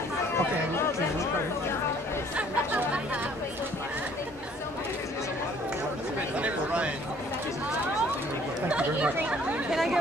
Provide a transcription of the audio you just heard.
Okay. My name is Ryan. Thank you very much. Can I get